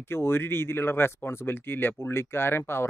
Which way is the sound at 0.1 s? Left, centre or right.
Left.